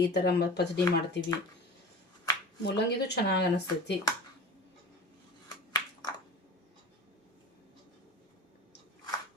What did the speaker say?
ಈ ಥರ ಪಚಡಿ ಮಾಡ್ತೀವಿ. ಮೂಲಂಗಿದು ಚೆನ್ನಾಗಿ ಅನಿಸ್ತೈತಿ.